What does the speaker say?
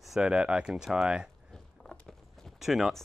so that I can tie two knots.